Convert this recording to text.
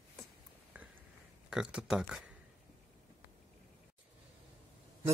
Как-то так. На